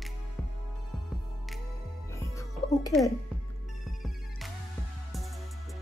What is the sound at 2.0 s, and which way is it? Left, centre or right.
Music, centre.